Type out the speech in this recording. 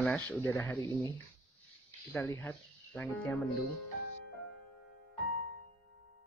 Panas udara hari ini. Kita lihat langitnya mendung.